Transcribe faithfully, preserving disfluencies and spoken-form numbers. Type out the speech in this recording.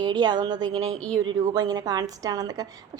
പേടിയാകുന്നത് ഇങ്ങനെ ഈ ഒരു രൂപം ഇങ്ങനെ കാണിച്ചിട്ടാണെന്നൊക്കെ.